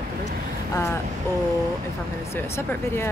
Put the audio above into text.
Or if I'm going to do a separate video.